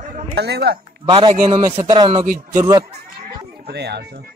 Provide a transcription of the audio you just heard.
12 गेंदों में 17 रनों की जरूरत।